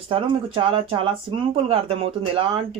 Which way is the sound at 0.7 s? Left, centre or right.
Right.